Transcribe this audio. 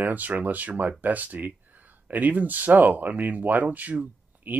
Answer unless you're my bestie. And even so, I mean, why don't you